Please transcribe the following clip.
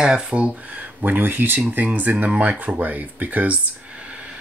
Careful when you're heating things in the microwave, because